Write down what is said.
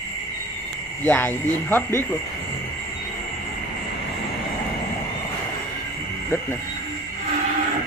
Dài pin hết biết luôn. Đít nè.